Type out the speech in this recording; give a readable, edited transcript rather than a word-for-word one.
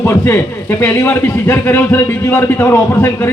પડશે કે પહેલી વાર બી સીઝર કરેલું છે, બીજી વાર બી તમારું ઓપરેશન કરી.